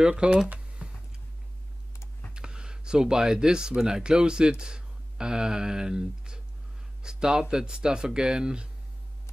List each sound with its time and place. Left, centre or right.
0.0 s speech: centre
0.5 s computer keyboard: right
2.3 s speech: centre